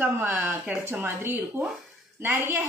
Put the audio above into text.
கிடைச்ச மாதிரி இருக்கும். நிறைய.